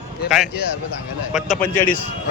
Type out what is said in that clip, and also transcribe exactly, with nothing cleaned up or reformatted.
काय? पंचेचाळीस रुपये सांगायला. फक्त पंचेचाळीस.